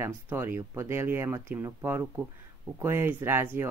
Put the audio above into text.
Storiju podelio emotivnu poruku u kojoj je izrazio.